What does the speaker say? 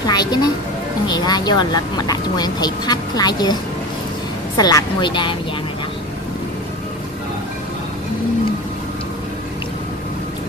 ប្លែកណា និយាយថាយកឪឡឹកមកដាក់ជាមួយនឹងត្រីផាត់ ក្លាយជាសាឡាត់មួយដែរម្យ៉ាងដែរ។